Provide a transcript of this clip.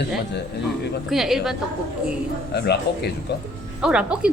맞아. 일반 그냥 일반 떡볶이. 아니면 라볶이 해줄까? 어, 라볶이.